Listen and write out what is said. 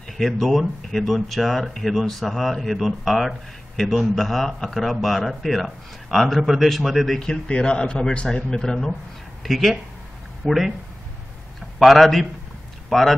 हे 2, हे 2 4, हे 2 6, हे 2 8, हे 2 10, 11, 12, 13. आंध्र प्रदेशमध्ये देखील 13 अल्फाबेट्स आहेत मित्रांनो. ठीक आहे. पुढे पारादीप.